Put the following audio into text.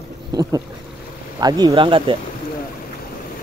Pagi berangkat ya? Iya.